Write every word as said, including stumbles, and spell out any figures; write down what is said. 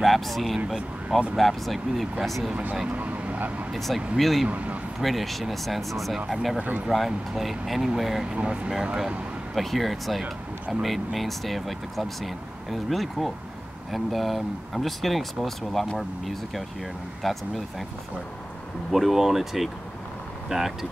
Rap scene, but all the rap is like really aggressive and like it's like really British in a sense. It's like I've never heard grime play anywhere in North America, but here it's like a made mainstay of like the club scene, and it's really cool. And um, I'm just getting exposed to a lot more music out here, and that's I'm really thankful for. What do I want to take back to